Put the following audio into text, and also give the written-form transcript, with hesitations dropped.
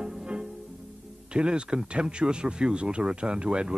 Tilly's contemptuous refusal to return to Edward.